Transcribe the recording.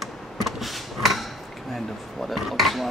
Kind of what it looks like.